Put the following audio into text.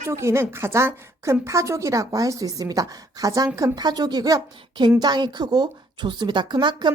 파조기는 가장 큰 파조기라고 할 수 있습니다. 가장 큰 파조기고요. 굉장히 크고 좋습니다. 그만큼.